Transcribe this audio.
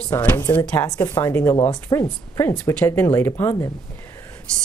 Signs and the task of finding the lost prince, which had been laid upon them.